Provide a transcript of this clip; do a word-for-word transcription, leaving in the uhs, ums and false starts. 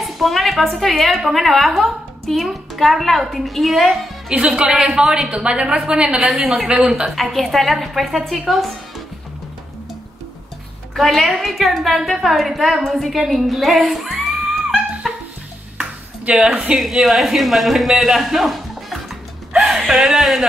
Pónganle pausa a este video y pongan abajo Team Carla o Team Ide. Y sus colores favoritos. Vayan respondiendo las mismas preguntas. Aquí está la respuesta, chicos. ¿Cuál es mi cantante favorito de música en inglés? Yo iba a decir, yo iba a decir Manuel Medrano. Pero no, no, no.